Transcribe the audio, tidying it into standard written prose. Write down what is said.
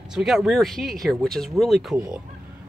So we got rear heat here, which is really cool.